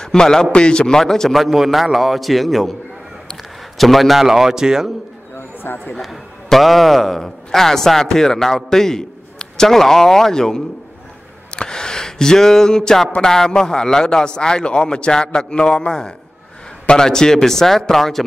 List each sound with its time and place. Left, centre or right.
0.0 s a man's voice: centre
3.7 s a man's voice: centre
5.6 s speech: left
5.9 s a man's voice: centre